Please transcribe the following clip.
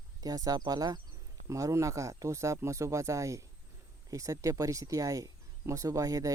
त्या सापाला मारू नका, तो साप म्हसोबाचा आहे. ही सत्य परिस्थिती आहे. म्हसोबा हे.